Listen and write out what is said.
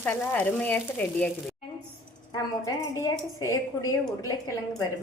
மசாலா அருமையாக ரெடியாகுது. ஃப்ரெண்ட்ஸ், நாம் உடனடியாக செய்யக்கூடிய உருளைக்கிழங்கு வறுவல்.